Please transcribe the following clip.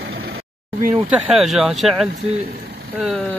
بينو حتى حاجة شعل في.